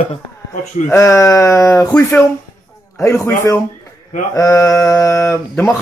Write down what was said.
Absoluut. Goeie film. Hele goede film. Ja. Er mag